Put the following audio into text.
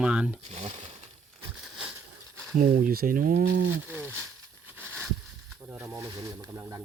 มาน หมู่อยู่ไสเนาะ ก็เรามองไม่เห็นเลยมันกำลังดัน